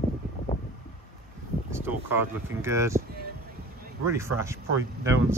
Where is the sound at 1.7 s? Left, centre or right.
Centre.